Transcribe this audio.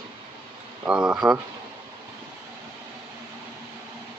Uh-huh.